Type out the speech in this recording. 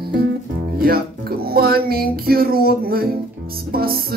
Я к маменьке родной с.